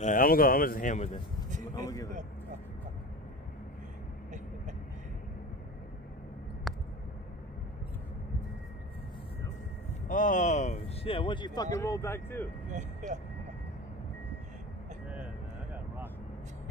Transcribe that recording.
All right, I'm gonna go. I'm gonna just hammer this. I'm gonna give it. Oh shit! What you fucking roll back to? Yeah, man, I got rocked.